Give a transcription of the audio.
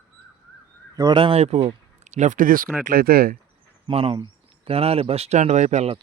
ఎడమ వైపు లెఫ్ట్ తీసుకున్నట్లయితే మనం తెనాలి బస్ స్టాండ్ వైపు వెళ్ళచ్చు.